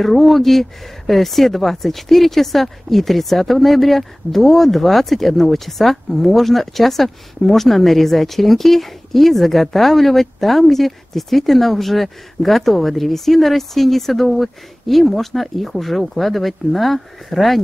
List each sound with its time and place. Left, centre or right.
0.0 s speech: centre